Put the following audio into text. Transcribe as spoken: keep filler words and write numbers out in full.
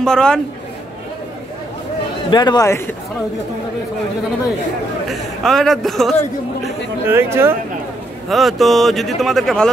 Number one bad boy আমার একটা দোস্ত, দেখছো? হ্যাঁ, তো যদি তোমাদেরকে ভালো।